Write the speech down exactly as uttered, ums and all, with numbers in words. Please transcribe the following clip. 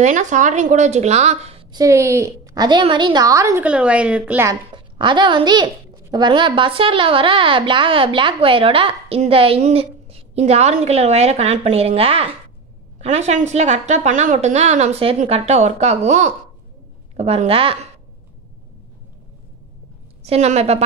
வேணால் சால்ட்ரிங் கூட வச்சுக்கலாம். சரி, அதே மாதிரி இந்த orange colour wire இருக்குல்ல, அதை வந்து இங்க பாருங்கள், பஸ்ஸரில் வர பிளாக் பிளாக் ஒயரோட இந்த இந்த இந்த ஆரஞ்சு கலர் ஒயரை கனெக்ட் பண்ணிடுங்க. கனெக்ஷன்ஸில் கரெக்டாக பண்ணால் மட்டும்தான் நம்ம சைரன் கரெக்டாக ஒர்க் ஆகும். இப்போ பாருங்கள். சரி, நம்ம இப்போ.